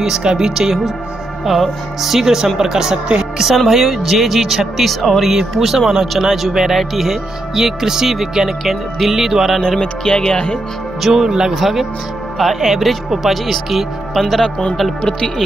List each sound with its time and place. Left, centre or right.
0.0 s speech: centre
9.8 s speech: left
11.0 s speech: centre
11.2 s speech: centre
11.5 s speech: centre
14.4 s speech: left